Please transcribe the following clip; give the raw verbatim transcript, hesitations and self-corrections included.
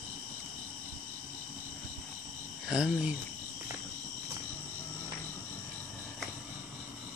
I mean.